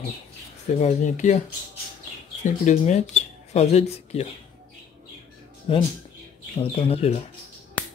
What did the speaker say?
Você vai vir aqui, ó. Simplesmente fazer isso aqui, ó. Tá vendo? Ó, tornar tirar.